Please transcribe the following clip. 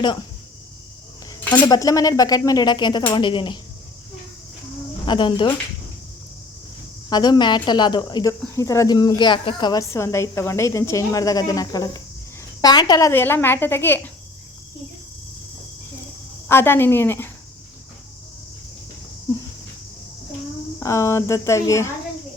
ಎರಡು. ಒಂದು ಬತ್ಲೆ ಮನೇಲಿ ಬಕೆಟ್ ಮೇಲೆ ಇಡೋಕ್ಕೆ ಅಂತ ತೊಗೊಂಡಿದ್ದೀನಿ. ಅದೊಂದು, ಅದು ಮ್ಯಾಟಲ್ಲ ಅದು. ಇದು ಈ ಥರ ನಿಮಗೆ ಹಾಕೋ ಕವರ್ಸ್ ಒಂದು ಐದು ತೊಗೊಂಡೆ. ಇದನ್ನು ಚೇಂಜ್ ಮಾಡಿದಾಗ ಅದನ್ನು ಹಾಕೊಳ್ಳೋಕ್ಕೆ. ಪ್ಯಾಂಟಲ್ಲ ಅದು, ಎಲ್ಲ ಮ್ಯಾಟೆ ತೆಗಿ. ಅದಾ ನಿನಗೇನೆ ಅದು ತೆಗಿ.